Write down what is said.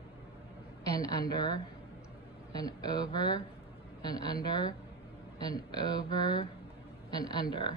And under, and over, and under, and over, and under.